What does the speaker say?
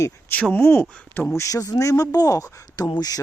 Чому? Тому що з ними Бог, тому що